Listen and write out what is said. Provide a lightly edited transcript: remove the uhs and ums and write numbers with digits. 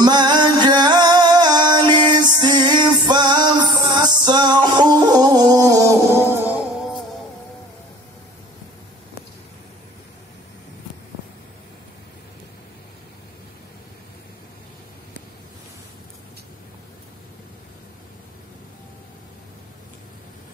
المجالس فافسحوا.